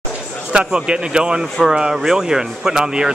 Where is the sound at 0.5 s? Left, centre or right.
Centre.